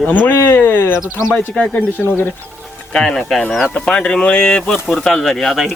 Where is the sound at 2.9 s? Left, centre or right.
Centre.